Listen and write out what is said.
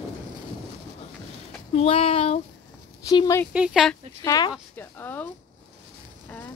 Wow. She might Let's do Oscar. O.